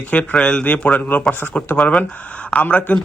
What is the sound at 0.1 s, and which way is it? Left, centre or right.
A man's voice, centre.